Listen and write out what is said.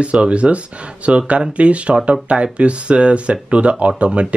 Services. So currently startup type is set to the automatic.